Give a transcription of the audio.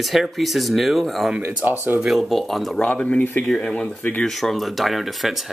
His hairpiece is new. It's also available on the Robin minifigure and one of the figures from the Dino Defense.